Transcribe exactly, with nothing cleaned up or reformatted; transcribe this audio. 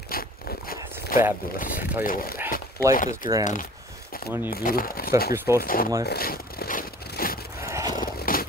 It's fabulous. I tell you what, life is grand when you do stuff you're supposed to in life.